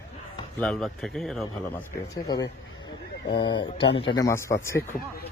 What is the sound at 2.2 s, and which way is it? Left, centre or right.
Speech, centre.